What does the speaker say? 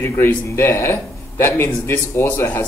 Degrees in there, that means this also has